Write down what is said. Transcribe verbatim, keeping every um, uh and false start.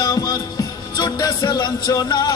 আমার জুটেছে লাঞ্ছনা।